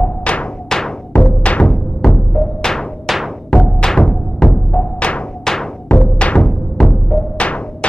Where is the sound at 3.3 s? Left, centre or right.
Centre.